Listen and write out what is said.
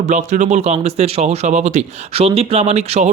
Block Trinamool কংগ্রেসের সহ সভাপতি সন্দীপ প্রামাণিক সহ।